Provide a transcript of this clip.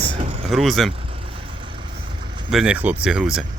Грузим. Верні, хлопці грузять.